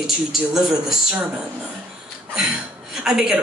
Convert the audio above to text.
To deliver the sermon. I make it.